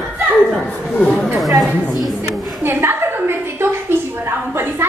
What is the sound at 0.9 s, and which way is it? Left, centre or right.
Speech, centre.